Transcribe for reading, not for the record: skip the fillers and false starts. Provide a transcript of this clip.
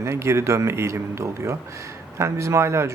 Geri dönme eğiliminde oluyor. Yani bizim aylarca